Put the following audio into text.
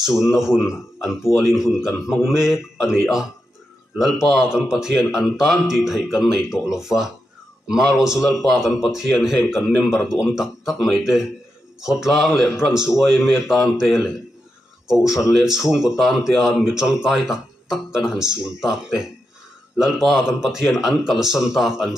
Sunna hun an pualin hun kan hmang mek a ni a. Lalpa kan Pathian, an tan tih theih kan nei tawh lo va. Amaherawhchu Lalpa kan Pathian, heng kan member duhawm tak tak mai te, khawtlang leh branch YMA tan te leh kohhran leh chhungkaw tan te a mi tangkai tak tak kan han sun tak te, Lalpa kan Pathian, an kalsan tak an.